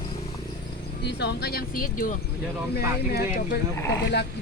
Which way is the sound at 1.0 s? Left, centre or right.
Left.